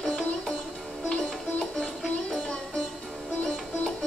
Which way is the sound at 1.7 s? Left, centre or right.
Left.